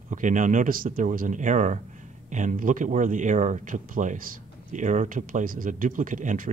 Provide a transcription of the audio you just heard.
Okay, now notice that there was an error, and look at where the error took place. The error took place as a duplicate entry.